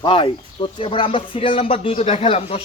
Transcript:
ভাই, তো এবার আমরা সিরিয়াল নাম্বার 2 তো দেখালাম।